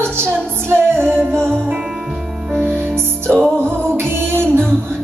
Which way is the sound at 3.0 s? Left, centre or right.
Right.